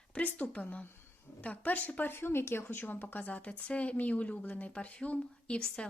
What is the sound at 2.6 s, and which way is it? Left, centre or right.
Speech, left.